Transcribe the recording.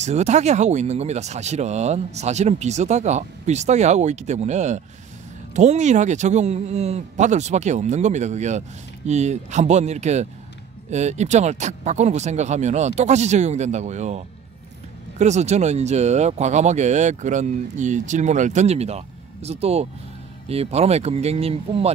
비슷하게 하고 있는 겁니다. 사실은 비슷하게 하고 있기 때문에 동일하게 적용받을 수밖에 없는 겁니다. 그게 이 한번 이렇게 입장을 탁 바꿔놓고 생각하면은 똑같이 적용된다고요. 그래서 저는 이제 과감하게 그런 이 질문을 던집니다. 그래서 또 이 바람의 금갱님뿐만